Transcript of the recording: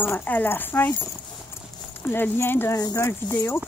à la fin le lien d'un vidéo.